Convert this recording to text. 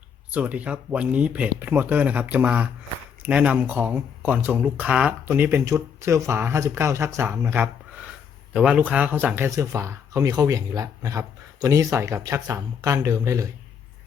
สวัสดีครับ วันนี้เพจเพชรมอเตอร์นะครับจะมา แนะนำของก่อนส่งลูกค้า ตัวนี้เป็นชุดเสื้อฝา 59 ชัก 3 นะครับ แต่ว่าลูกค้าเขาสั่งแค่เสื้อฝาเขามีข้อเหวี่ยงอยู่แล้วนะครับ ตัวนี้ใส่กับชัก 3 ก้านเดิมได้เลย